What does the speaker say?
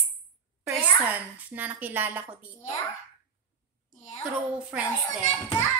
Person na nakilala ko dito. Through friends din.